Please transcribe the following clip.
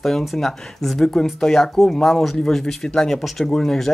Stojący na zwykłym stojaku, ma możliwość wyświetlania poszczególnych rzeczy.